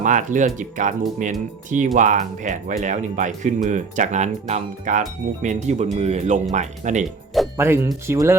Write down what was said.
มารถเลือกหยิบการ์ด Movement ที่วางแผนไว้แล้ว1ใบขึ้นมือ จากนั้นนำการ์ด Movement ที่อยู่บนมือลงใหม่นั่นเอง มาถึง Killer